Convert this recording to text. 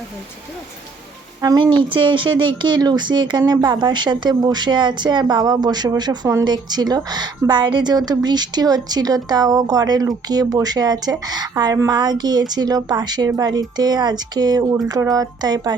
হয়েছে, ঠিক আছে। আমি নিচে এসে দেখি লুসি এখানে বাবার সাথে বসে আছে, আর বাবা বসে বসে ফোন দেখছিল। বাইরে যেহেতু বৃষ্টি হচ্ছিল তাও ঘরে লুকিয়ে বসে আছে। আর মা গিয়েছিল পাশের বাড়িতে, আজকে উল্টো রথ, তাই।